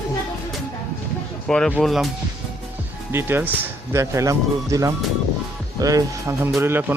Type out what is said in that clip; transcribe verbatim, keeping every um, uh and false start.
পরে বললাম, ডিটেলস দেখাইলাম, প্রুফ দিলাম। এই আলহামদুলিল্লাহ কোনো।